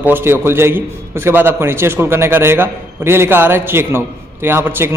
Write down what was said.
Post ये खुल जाएगी। उसके बाद आपको नीचे स्क्रॉल करने का रहेगा और ये लिखा आ रहा है चेक now, तो यहाँ पर चेक।